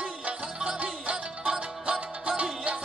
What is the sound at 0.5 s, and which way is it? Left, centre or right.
Music, right.